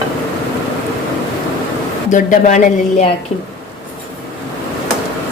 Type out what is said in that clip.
ದೊಡ್ಡ ಬಾಣಲೆಯಲ್ಲಿ ಹಾಕಿ.